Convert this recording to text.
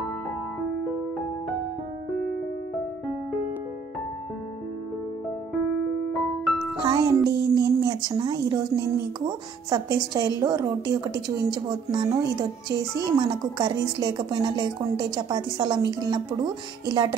Hi అండి, నేను మీ అర్చన. ఈరోజు నేను మీకు సబ్బే స్టైల్లో రోటీ ఒకటి చూపించబోతున్నాను. ఇది వచ్చేసి మనకు కర్రీస్ లేకపోయినా లేకుంటే చపాతీస్ అలా మిగిలినప్పుడు ఇలా.